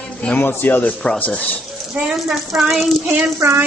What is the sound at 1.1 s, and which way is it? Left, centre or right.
Speech, left.